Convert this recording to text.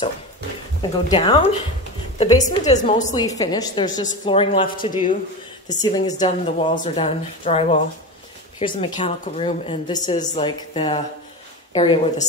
So I go down. The basement is mostly finished. There's just flooring left to do. The ceiling is done. The walls are done. Drywall. Here's the mechanical room, and this is like the area where the